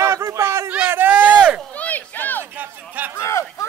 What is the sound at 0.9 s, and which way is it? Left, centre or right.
Speech, right.